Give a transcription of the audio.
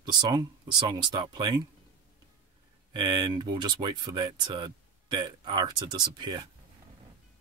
The song will start playing, and we'll just wait for that R to disappear.